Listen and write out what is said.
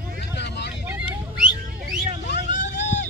Get there, Amari.